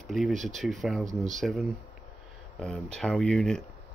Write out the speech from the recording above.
I believe it's a 2007 towel unit.